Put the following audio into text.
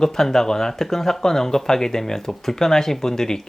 언급한다거나 특정 사건을 언급하게 되면 또 불편하신 분들이 있기